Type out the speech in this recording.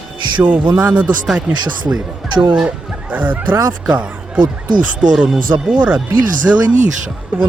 Що вона недостатньо щаслива, що травка по ту сторону забора більш зеленіша.